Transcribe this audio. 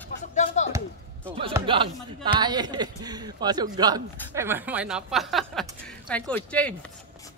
Masuk gang toh. Masuk gang. Tai. Masuk gang. Main apa? Main kucing.